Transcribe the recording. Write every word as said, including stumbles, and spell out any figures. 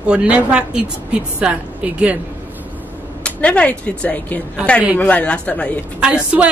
Or never eat pizza again? Never eat pizza again. I can't remember the last time I ate pizza. I swear.